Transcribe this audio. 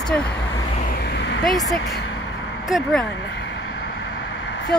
Just a basic good run. Feel